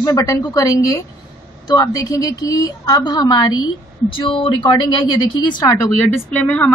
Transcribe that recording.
में बटन को करेंगे तो आप देखेंगे कि अब हमारी जो रिकॉर्डिंग है ये देखिए स्टार्ट हो गई है। डिस्प्ले में।